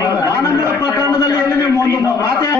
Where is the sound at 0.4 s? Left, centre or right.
Left.